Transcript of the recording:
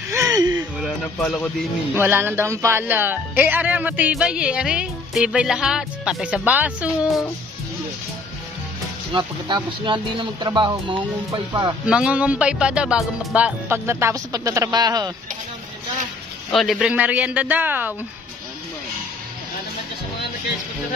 Wala na pala ko din eh. Wala nang daw ang pala. Eh, are, matibay eh. Are, tibay lahat. Pati sa baso. Nga, pagkatapos nga din na magtrabaho, mangungumpay pa. Mangungumpay pa daw bago pag natapos sa pagtatrabaho. Oh, libreng merienda daw.